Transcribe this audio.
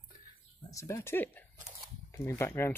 That's about it. Coming back round.